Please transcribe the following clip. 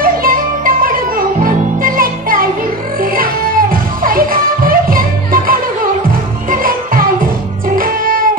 ఎంత పొడుగు ముద్దులెట్ట ఇచ్చుడే, అయ్ బాబోయ్ ఎంత పొడుగు ముద్దులెట్ట ఇచ్చుడే.